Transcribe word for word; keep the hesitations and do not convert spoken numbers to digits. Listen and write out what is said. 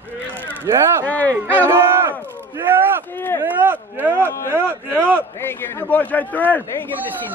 Yeah. Hey, yeah. Yeah. Yeah. Yeah. Yeah. Yeah. They ain't giving boy, J three. They ain't giving this team.